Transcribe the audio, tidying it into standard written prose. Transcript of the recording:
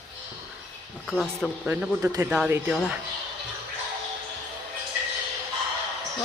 Akıl hastalıklarını burada tedavi ediyorlar.